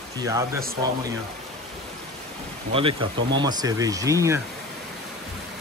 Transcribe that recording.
Fiado é só amanhã. Olha aqui, ó, tomar uma cervejinha.